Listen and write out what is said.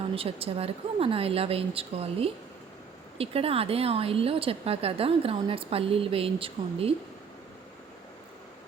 Brownish వచ్చే వరకు మనం ఇలా వేయించుకోవాలి. ఇక్కడ అదే ఆయిల్లో చెప్పా కదా, గ్రౌండ్నట్స్ పల్లీలు వేయించుకోండి.